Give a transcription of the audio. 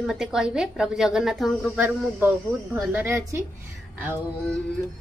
ମୋତେ କହିବେ। ପ୍ରଭୁ ଜଗନ୍ନାଥଙ୍କ କୃପାରୁ ମୁଁ ବହୁତ ଭଲରେ ଅଛି। ଆଉ।